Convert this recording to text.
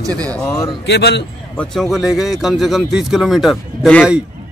और केवल बच्चों को ले गए कम से कम 30 किलोमीटर दवाई।